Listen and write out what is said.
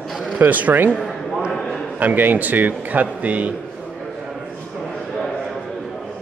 Purse string. I'm going to cut the